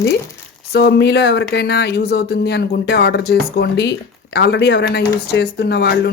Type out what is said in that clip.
So మీలో ఎవరికైనా use అవుతుంది అనుకుంటే ఆర్డర్ చేసుకోండి. ఆల్రెడీ ఎవరైనా యూజ్ చేస్తున్న వాళ్ళు.